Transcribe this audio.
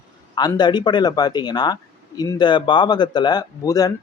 அந்த அடிப்படையில் பார்த்தீங்கன்னா இந்த பாவகத்தில் புதன்.